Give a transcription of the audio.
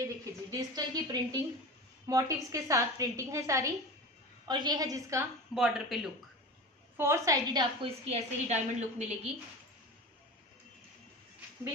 ये देखिए जी, डिजिटल की प्रिंटिंग, मोटिव्स के साथ प्रिंटिंग है सारी। और ये है जिसका बॉर्डर पे look. Four sided आपको इसकी ऐसे ही डायमंड लुक मिलेगी।